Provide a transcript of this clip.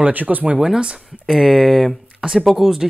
Hola chicos, muy buenas. Hace poco os